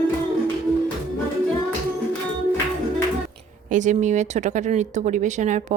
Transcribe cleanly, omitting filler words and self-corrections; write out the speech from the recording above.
এই যে মিউয়ের ছোটোখাটো নৃত্য পরিবেশনার পর।